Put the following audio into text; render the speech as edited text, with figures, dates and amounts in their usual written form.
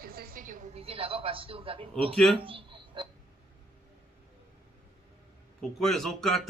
Que c'est ce que vous vivez là-bas parce que vous avez Ok. Pourquoi ezokata?